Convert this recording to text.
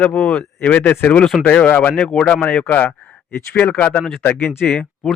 ఏవైతే సెలవులు ఉంటాయో అవన్నీ కూడా మన యొక్క హెచ్పిఎల్ ఖాతా నుంచి తగ్గించి.